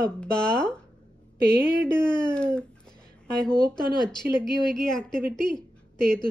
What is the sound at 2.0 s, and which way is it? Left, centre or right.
Speech, centre.